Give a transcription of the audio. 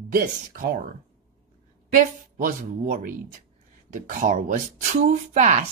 This car. Biff was worried. The car was too fast.